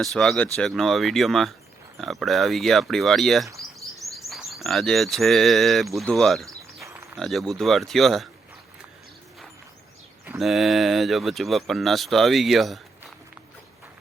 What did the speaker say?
સ્વાગત છે એક નવા વિડીયોમાં. આપણે આવી ગયા આપણી વાડીએ. આજે છે બુધવાર, આજે બુધવાર થયો હે ને જો બચ્ચુ બાપાનો નાસ્તો આવી ગયો હે.